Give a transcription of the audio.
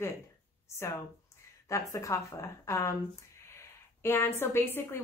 Good. So that's the Kapha. And so basically